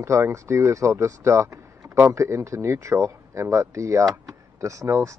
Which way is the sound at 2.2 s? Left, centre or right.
Right.